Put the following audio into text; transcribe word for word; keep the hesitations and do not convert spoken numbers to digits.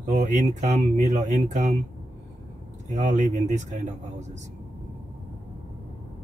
Low income, middle income, they all live in this kind of houses.